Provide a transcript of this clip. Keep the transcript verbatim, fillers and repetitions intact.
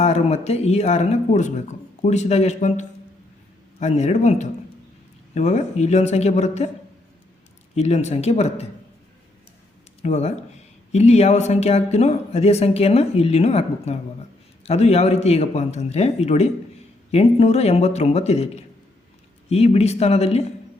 ಆರು ಮತ್ತು ಈ ಆರನ್ನು ಕೂಡಿಸ್ಬೇಕು. ಕೂಡಿಸಿದಾಗ ಎಷ್ಟು ಬಂತು? ಹನ್ನೆರಡು ಬಂತು. ಇವಾಗ ಇಲ್ಲೊಂದು ಸಂಖ್ಯೆ ಬರುತ್ತೆ, ಇಲ್ಲೊಂದು ಸಂಖ್ಯೆ ಬರುತ್ತೆ. ಇವಾಗ ಇಲ್ಲಿ ಯಾವ ಸಂಖ್ಯೆ ಹಾಕ್ತೀನೋ ಅದೇ ಸಂಖ್ಯೆಯನ್ನು ಇಲ್ಲಿನೂ ಹಾಕ್ಬೇಕು ನಾವು ಇವಾಗ. ಅದು ಯಾವ ರೀತಿ ಹೇಗಪ್ಪ ಅಂತಂದರೆ, ಇಲ್ಲಿ ನೋಡಿ, ಎಂಟುನೂರ ಎಂಬತ್ತೊಂಬತ್ತು ಇದೆ ಇಲ್ಲಿ. ಈ ಬಿಡಿ ಸ್ಥಾನದಲ್ಲಿ.